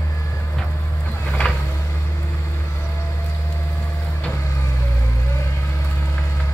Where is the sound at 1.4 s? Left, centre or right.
Centre.